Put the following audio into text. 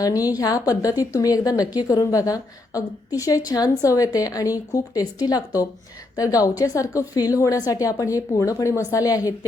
आणि ह्या पद्धतीत तुम्ही एकदा नक्की करून बघा, अतिशय छान चव येते आणि खूप टेस्टी लागतो. तर गावच्यासारखं फील होण्यासाठी आपण हे पूर्णपणे मसाले आहेत.